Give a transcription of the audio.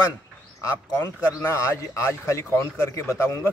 आप काउंट करना, आज खाली काउंट करके बताऊंगा।